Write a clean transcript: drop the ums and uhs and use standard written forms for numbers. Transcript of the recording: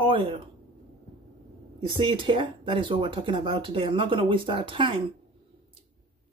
Oil. You see it here? That is what we're talking about today. I'm not going to waste our time.